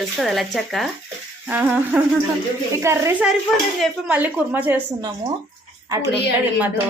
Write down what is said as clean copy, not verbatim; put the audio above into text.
తెలుసు కదా లచ్చక్క. ఈ కర్రీ సరిపోదని చెప్పి మళ్ళీ కుర్మా చేస్తున్నాము. అట్లా ఉంటుంది మా.